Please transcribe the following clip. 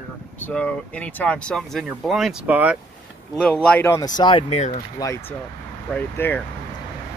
So anytime something's in your blind spot, a little light on the side mirror lights up right there.